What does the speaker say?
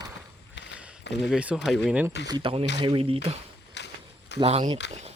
Yan na guys, so highway na yun. Kikita ko na yung highway dito. Langit.